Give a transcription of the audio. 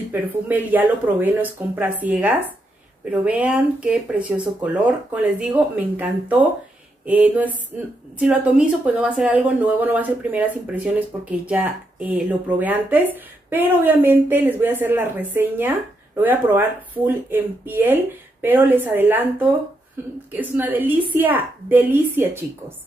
El perfume ya lo probé, no es compra ciegas, pero vean qué precioso color. Como les digo, me encantó. No es, si lo atomizo, pues no va a ser algo nuevo, no va a ser primeras impresiones porque ya lo probé antes. Pero obviamente les voy a hacer la reseña, lo voy a probar full en piel, pero les adelanto que es una delicia, delicia, chicos.